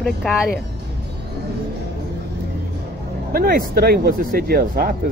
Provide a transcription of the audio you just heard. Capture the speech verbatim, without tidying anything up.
Precária. Mas não é estranho você ser de exatas?